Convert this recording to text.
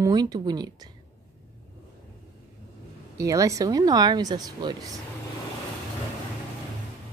Muito bonita. E elas são enormes, as flores.